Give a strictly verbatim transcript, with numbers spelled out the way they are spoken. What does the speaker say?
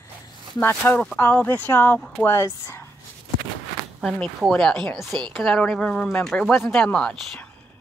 My total for all this, y'all, was, let me pull it out here and see, 'cause I don't even remember. It wasn't that much.